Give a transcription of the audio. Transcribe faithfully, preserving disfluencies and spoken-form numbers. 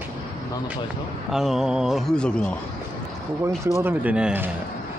何の会社？あのー、風俗の。ここに車止めてね。